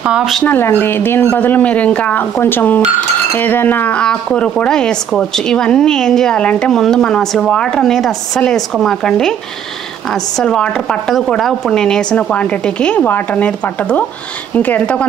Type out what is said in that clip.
Optional అండి, దీని బదులు మీరు ఇంకా కొంచెం ఏదైనా ఆకుకూర కూడా వేసుకోవచ్చు. ఇవన్నీ ఏం చేయాలంటే ముందు మనం అసలు వాటర్ అనేది అస్సలు వేసుకోమాకండి, అస్సలు వాటర్ పట్టదు కూడా. ఇప్పుడు నేను వేసిన క్వాంటిటీకి వాటర్ అనేది పట్టదు. ఇంకెంతో కొంత.